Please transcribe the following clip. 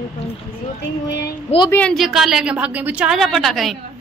वो भी जे का लेके भाग गई, वो चार्जर पटक गई।